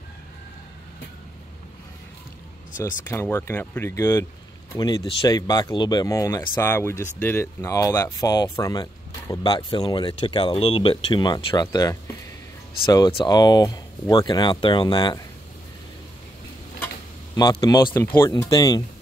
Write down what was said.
So it's kind of working out pretty good. We need to shave back a little bit more on that side. We just did it, and all that fall from it, we're backfilling where they took out a little bit too much right there. So it's all working out there on that. Mark, the most important thing.